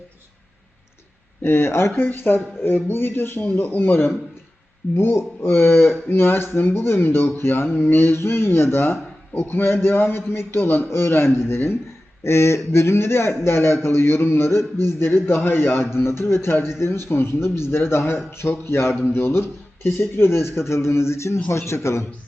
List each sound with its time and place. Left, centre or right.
1.5 s a man's voice: left